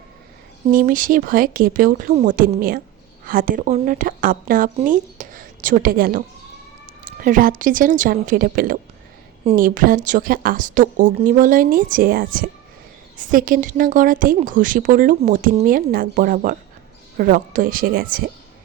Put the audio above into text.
নিমিষেই ভয়ে কেঁপে উঠল মতিন মিয়া। হাতের ওড়নাটা আপনা আপনি ছুটে গেল। রাত্রি যেন জান ফিরে পেল। নিভ্রান্ত চোখে আস্ত অগ্নিবলয় নিয়ে চেয়ে আছে। সেকেন্ড না গড়াতেই ঘষি পড়ল মতিন মিয়ার নাক বরাবর। রক্ত এসে গেছে।